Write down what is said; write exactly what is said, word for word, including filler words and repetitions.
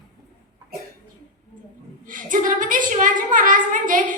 छत्रपती शिवाजी महाराज म्हणजे.